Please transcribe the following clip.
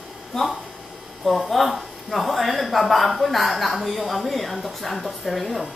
No? Coco. Naku, ayan, nagbabaan po. Naamoy yung amoy. Antox na antox talaga yun.